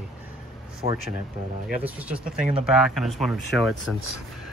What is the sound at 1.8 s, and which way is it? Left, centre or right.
Speech, centre.